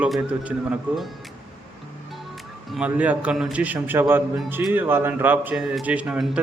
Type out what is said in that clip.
అయితే వచ్చింది మనకు. మళ్ళీ అక్కడ నుంచి శంషాబాద్ నుంచి వాళ్ళని డ్రాప్ చేసిన వెంటనే.